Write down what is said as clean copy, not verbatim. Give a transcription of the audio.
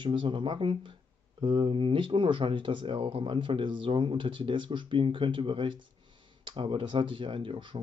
Müssen wir noch machen. Nicht unwahrscheinlich, dass er auch am Anfang der Saison unter Tedesco spielen könnte über rechts. Aber das hatte ich ja eigentlich auch schon.